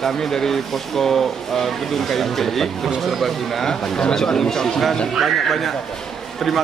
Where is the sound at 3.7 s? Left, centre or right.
Left.